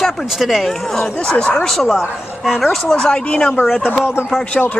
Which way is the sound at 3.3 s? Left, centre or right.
Left.